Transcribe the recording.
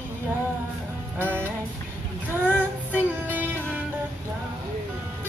Dancing in the dark.